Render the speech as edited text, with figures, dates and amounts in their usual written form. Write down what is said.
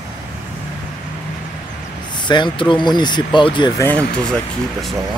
Centro Municipal de Eventos aqui, pessoal.